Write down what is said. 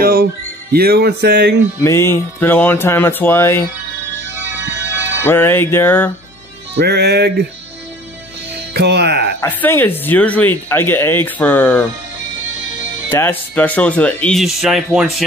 You and sing. Me. It's been a long time, that's why. Rare egg there. Rare egg. Collat. I think it's usually I get eggs for that special, so the easiest shiny point.